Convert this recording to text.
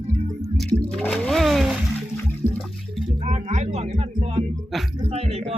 โอ้ ขายหลวงให้มันก่อน ใส่ได้บ่